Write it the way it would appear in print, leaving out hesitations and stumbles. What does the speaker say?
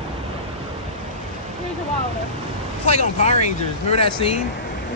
Here's your water. It's like on Power Rangers. Remember that scene?